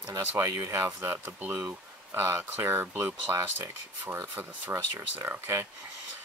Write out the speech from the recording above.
And that's why you would have the blue, clear blue plastic for the thrusters there, okay?